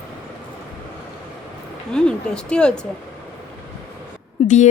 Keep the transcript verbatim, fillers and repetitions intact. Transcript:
হুম, tasty হয়েছে। দিয়ে।